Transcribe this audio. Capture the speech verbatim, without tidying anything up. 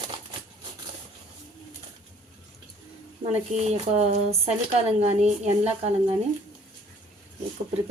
మనకి ఒక చలికాలం కానీ ఎండాకాలం కానీ ఎక్కువ ప్రిపేర్.